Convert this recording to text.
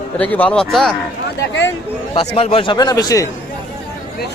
এটা কি ভালো বাচ্চা? 5 মাস বয়স হবে না বেশি?